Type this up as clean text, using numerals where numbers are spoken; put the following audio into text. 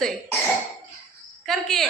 कर के.